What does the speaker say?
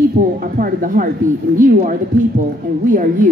People are part of the heartbeat, and you are the people, and we are you.